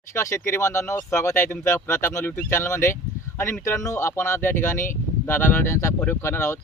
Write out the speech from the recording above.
नमस्कार शेतकरी बांधवांनो, स्वागत आहे तुमचं प्रताप नवले यूट्यूब चॅनलमध्ये. आणि मित्रांनो, आपण आज या ठिकाणी दादा यांचा प्रयोग करणार आहोत.